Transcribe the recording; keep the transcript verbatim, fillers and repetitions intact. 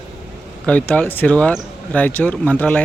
Kavital, Sirwar, Raichur, Mantralaya.